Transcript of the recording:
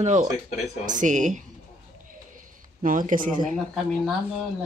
No. Se expresa, ¿no? Sí. No, es que sí. Por lo menos caminando.